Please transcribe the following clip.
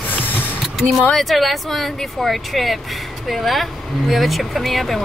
Ni modo, it's our last one before our trip, ¿verdad? We have a trip coming up and